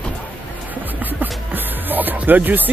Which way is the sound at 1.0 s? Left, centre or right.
Right.